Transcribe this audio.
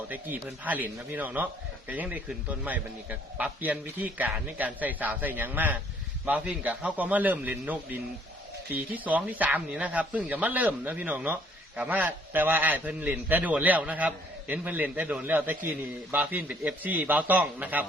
แต่กี้เพิ่นพาเล่นนะพี่น้องเนาะก็ยังได้ขึ้นต้นไม้บัดนี้ก็ปรับเปลี่ยนวิธีการในการใส่สาวใส่หยังมาบาวฟินก็เฮาก็มาเริ่มเล่นนกดินปีที่2ที่3นี่นะครับเพิ่งจะมาเริ่มนะพี่น้องเนาะก็มาแต่ว่าอ้ายเพิ่นเล่นแต่โดนแล้วนะครับ เห็นเพิ่นเล่นแต่โดนแล้วแต่กี้นี่บาวฟินเป็น FC บาวต้องนะครับ